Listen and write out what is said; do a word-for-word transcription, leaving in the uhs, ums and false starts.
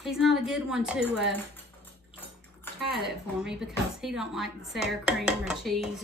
He's not a good one to uh, try that for me because he don't like the sour cream or cheese.